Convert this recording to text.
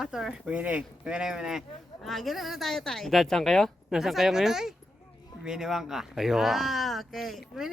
Water. Winnie, Winnie, Winnie. Ah, gano'n na tayo, tay. Dad, saan kayo? Nasaan kayo ngayon? Tay? Minnewanka. Ayun. Ah, okay.